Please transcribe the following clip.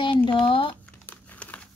Sendok.